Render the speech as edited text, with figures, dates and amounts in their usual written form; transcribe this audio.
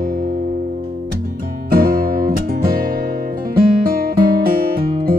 (no speech)